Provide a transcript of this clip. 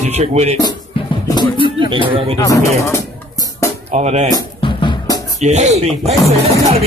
Trick with it. Make a rabbit disappear. All of that. Yeah, hey, that's gotta be.